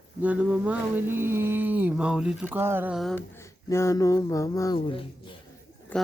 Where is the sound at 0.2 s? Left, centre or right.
Centre.